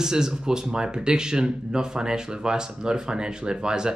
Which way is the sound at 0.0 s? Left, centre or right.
Right.